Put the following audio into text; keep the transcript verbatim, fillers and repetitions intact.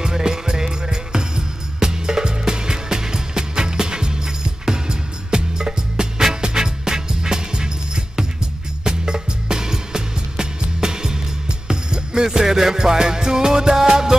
Me say them find two dog.